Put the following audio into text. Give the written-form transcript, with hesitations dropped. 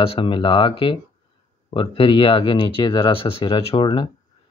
सा मिला के और फिर ये आगे नीचे ज़रा सा सिरा छोड़ना।